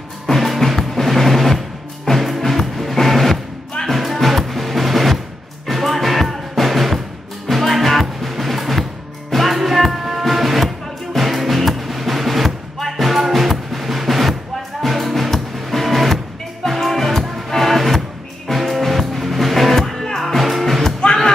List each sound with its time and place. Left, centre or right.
0.3 s music: centre
21.0 s music: left